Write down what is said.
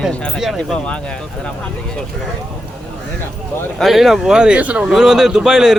கண்டிப்பாக வாங்க அதிராம்பட்டினத்துக்கு. புகாரி. இவர் வந்து துபாயில்.